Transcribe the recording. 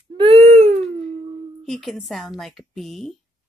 Boo. He can sound like a bee.